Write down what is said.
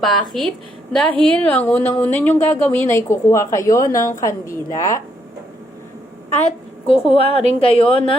Bakit? Dahil ang unang-una nyong gagawin ay kukuha kayo ng kandila at kukuha rin kayo ng